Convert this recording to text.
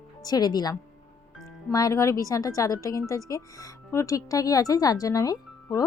ছেড়ে দিলাম। মায়ের ঘরে বিছানাটা চাদরটা কিন্তু আজকে পুরো ঠিকঠাকই আছে, যার জন্য আমি পুরো।